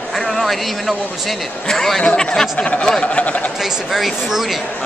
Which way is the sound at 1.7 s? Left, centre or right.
Centre.